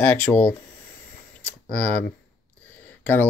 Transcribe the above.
Actual kind of